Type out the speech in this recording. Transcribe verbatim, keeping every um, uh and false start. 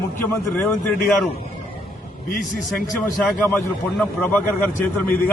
ముఖ్యమంత్రి రేవంత్ రెడ్డి గారు బీసీ సంక్షేమ శాఖ మంత్రులు పొన్నం ప్రభాకర్ గారి చేతుల మీదుగా.